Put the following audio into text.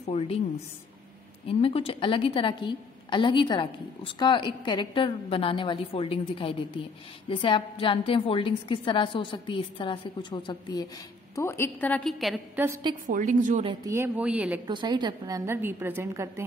Foldings, इनमें कुछ अलग ही तरह की उसका एक कैरेक्टर बनाने वाली फोल्डिंग्स दिखाई देती है। जैसे आप जानते हैं फोल्डिंग्स किस तरह से हो सकती है, इस तरह से कुछ हो सकती है। तो एक तरह की कैरेक्टरिस्टिक फोल्डिंग्स जो रहती है वो ये इलेक्ट्रोसाइट अपने अंदर रिप्रेजेंट करते हैं।